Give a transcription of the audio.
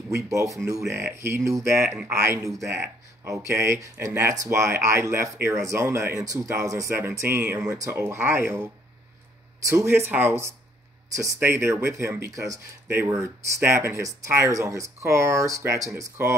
We both knew that. He knew that and I knew that. Okay? And that's why I left Arizona in 2017 and went to Ohio to his house to stay there with him, because they were stabbing his tires on his car, scratching his car.